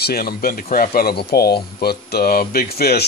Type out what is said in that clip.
Seeing them bend the crap out of a pole, but big fish.